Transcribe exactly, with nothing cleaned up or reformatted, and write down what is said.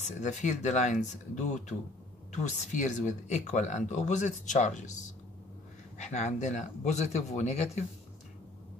The field lines due to two spheres with equal and opposite charges. إحنا عندنا positive و negative.